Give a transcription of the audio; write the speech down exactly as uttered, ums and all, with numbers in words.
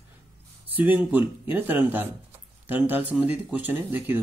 Swimming pool यानी तरणताल, तरणताल संबंधित question है। देखिए।